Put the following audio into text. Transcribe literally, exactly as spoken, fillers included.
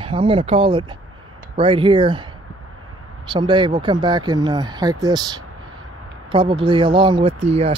I'm gonna call it right here. Someday we'll come back and uh, hike this, probably along with the uh,